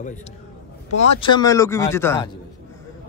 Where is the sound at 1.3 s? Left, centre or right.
Centre.